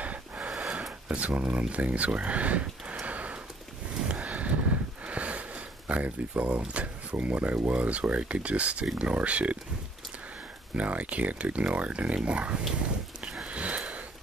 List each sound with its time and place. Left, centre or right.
0.0 s a sound: right
0.6 s a sound: right
1.0 s speech: right
3.1 s sniff: right
4.1 s a sound: right
6.7 s speech: right
10.8 s speech: right
13.2 s sniff: centre
13.5 s sniff: right